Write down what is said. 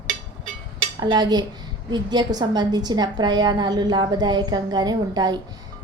అలాగే విద్యకు సంబంధించిన ప్రయాణాలు లాభదాయకంగానే ఉంటాయి.